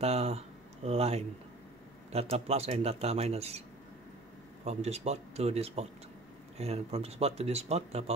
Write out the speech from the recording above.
Data line, data plus and data minus, from this board to this board, and from this board to this board, the power.